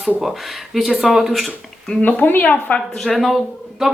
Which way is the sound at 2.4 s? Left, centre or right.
Left.